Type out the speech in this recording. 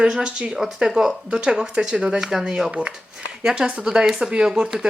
Zależności od tego, do czego chcecie dodać dany jogurt. Ja często dodaję sobie jogurty też.